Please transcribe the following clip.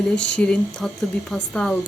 Şirin tatlı bir pasta aldım.